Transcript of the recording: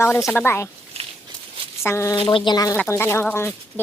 Ako dun sa baba eh. Isang buwig yun ng latundan. Ewan ko kung